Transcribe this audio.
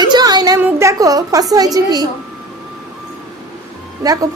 আয়নায় মুখ দেখো, ফর্সা হয়েছে কি দেখো।